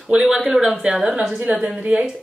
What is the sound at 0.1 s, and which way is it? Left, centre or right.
Speech, centre.